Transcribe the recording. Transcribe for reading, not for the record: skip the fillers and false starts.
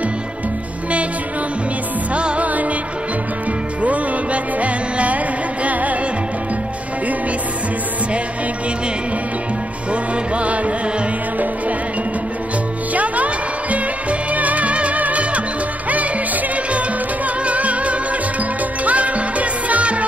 Mecnun misali gurbet ellerde, ümitsiz sevginin kurbanıyım ben. Yalan dünya, her şey bomboş, hangi